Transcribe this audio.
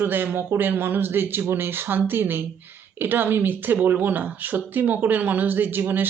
দেয় মকরের মানুষদের জীবনে শান্তি নেই। এটা আমি মিথ্যে বলবো না, সত্যি মকরের মানুষদের জীবনে।